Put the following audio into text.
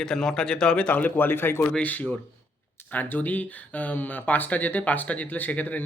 নটা যেতে হবে, তাহলে কোয়ালিফাই করবেই শিওর। আর যদি পাঁচটা জেতে, পাঁচটা জিতলে সেক্ষেত্রে।